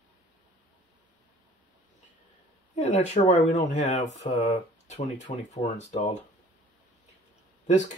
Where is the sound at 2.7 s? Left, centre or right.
Left.